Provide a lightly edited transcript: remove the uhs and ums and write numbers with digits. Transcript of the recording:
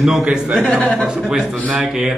Nunca está, no, por supuesto, nada que ver.